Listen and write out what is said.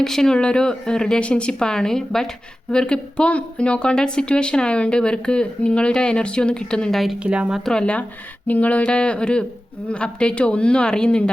കണക്ഷനുള്ളൊരു റിലേഷൻഷിപ്പാണ്. But ഇവർക്കിപ്പം no contact situation ആയതുകൊണ്ട് ഇവർക്ക് നിങ്ങളുടെ എനർജി ഒന്നും കിട്ടുന്നുണ്ടായിരിക്കില്ല. മാത്രമല്ല, നിങ്ങളുടെ ഒരു അപ്ഡേറ്റോ ഒന്നും അറിയുന്നുണ്ടാവില്ല.